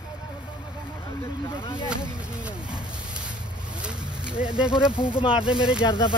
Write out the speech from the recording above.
देखो रे, फूक मार दे मेरे जरदा।